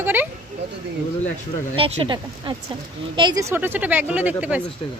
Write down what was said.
করে? এগুলো হলো 100 টাকা। 100 টাকা। আচ্ছা, এই যে ছোট ছোট ব্যাগগুলো দেখতে পাচ্ছি।